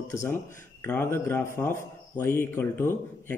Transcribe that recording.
Fourth sum, draw the graph of y equal to.